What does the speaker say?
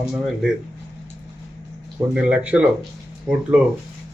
సంబంధమే లేదు. కొన్ని లక్షల కోట్లు.